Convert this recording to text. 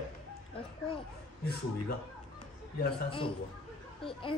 我会。你数一个，1、2、3、4、5。 1、2。